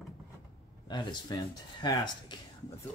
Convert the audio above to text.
That is fantastic.